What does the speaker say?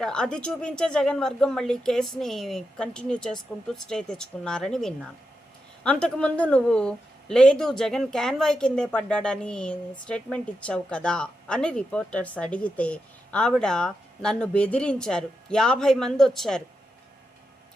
అది చూపించే జగన్ వర్గం మళ్ళీ కేసుని కంటిన్యూ చేసుకుంటూ స్టే తెచ్చుకున్నారని విన్నాను. అంతకుముందు నువ్వు లేదు జగన్ క్యాన్వాయ్ కిందే పడ్డాడని స్టేట్మెంట్ ఇచ్చావు కదా అని రిపోర్టర్స్ అడిగితే ఆవిడ నన్ను బెదిరించారు, 50 మంది వచ్చారు.